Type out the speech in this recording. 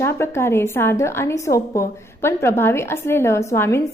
अशा प्रकारे साधं आणि सोपं पण प्रभावी असलेलं स्वामींचं.